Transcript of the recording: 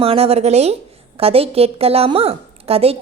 மாணவர்களே, கதை கேட்கலாமா? கதை.